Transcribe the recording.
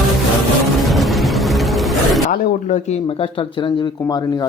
టాలీవుడ్లోకి megastar Chiranjeevi కుమారునిగా.